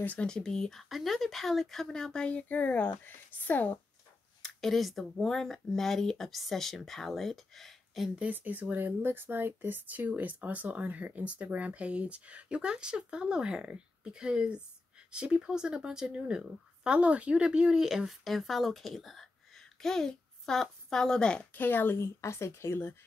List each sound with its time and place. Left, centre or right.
0.5 s speech: centre
0.8 s speech: centre
2.2 s speech: left
4.4 s a sound: centre
5.2 s speech: centre
8.2 s a child's voice: right; by 21.5 s centre
21.5 s speech: left
21.9 s speech: left